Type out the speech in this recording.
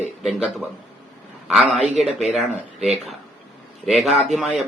രംഗത്ത് വന്നു. ആ നായികയുടെ പേരാണ് രേഖ. രേഖ ആദ്യമായി